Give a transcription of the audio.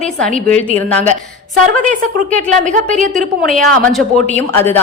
அணி வீழ்த்தி இருந்தாங்க. சர்வதேச கிரிக்கெட்ல மிகப்பெரிய திருப்பு முனையா அமைஞ்ச போட்டியும் அதுதான்.